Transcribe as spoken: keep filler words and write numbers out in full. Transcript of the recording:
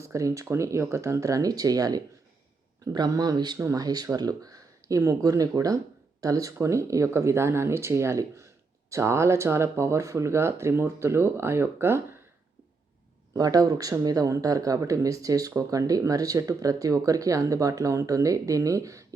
నమస్కరించుకొని ఈ యొక్క తంత్రాన్ని చేయాలి. బ్రహ్మ, విష్ణు, మహేశ్వర్లు ఈ ముగ్గురిని కూడా తలుచుకొని ఈ యొక్క విధానాన్ని చేయాలి. చాలా చాలా పవర్ఫుల్గా త్రిమూర్తులు ఆ యొక్క వటవృక్షం మీద ఉంటారు కాబట్టి మిస్ చేసుకోకండి. మర్రి చెట్టు ప్రతి ఒక్కరికి అందుబాటులో ఉంటుంది. దీన్ని.